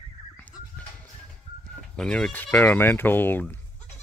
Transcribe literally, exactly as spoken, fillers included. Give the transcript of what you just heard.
The new experimental.